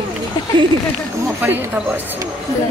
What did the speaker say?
म पनि यता बस्छु।